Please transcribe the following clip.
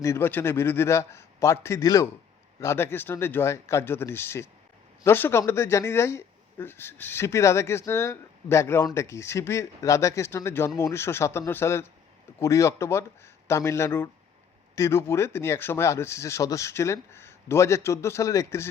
নির্বাচনে বিরোধীরা প্রার্থী দিলেও রাধাকৃষ্ণনের জয় কার্যত নিশ্চিত। দর্শক, আপনাদের জানিয়ে যাই সিপি রাধাকৃষ্ণনের ব্যাকগ্রাউন্ডটা কি। সিপি রাধাকৃষ্ণনের জন্ম 1957 সালের 20 অক্টোবর তামিলনাড়ুর তিরুপুরে। তিনি একসময় আরএসএসের সদস্য ছিলেন। 2014 সালের 31শে